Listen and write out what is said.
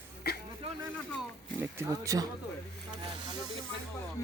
দেখতে পাচ্ছ।